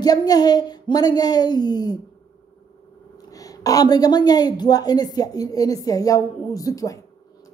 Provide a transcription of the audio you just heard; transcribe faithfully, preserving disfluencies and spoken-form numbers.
Mnyahe mwana nyahe i amrenga mwanyahe droit N S A N S A ya uzuki wahe.